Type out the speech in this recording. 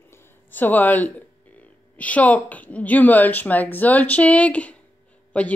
Szóval sok gyümölcs meg zöldség, vagyis.